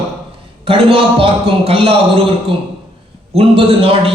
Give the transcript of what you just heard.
கடுமா பார்க்கும் கல்லா ஒருவர்க்கும் உண்பது நாடி.